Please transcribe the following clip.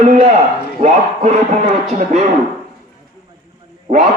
వాక్కు రూపంలో వచ్చిన దేవుడు.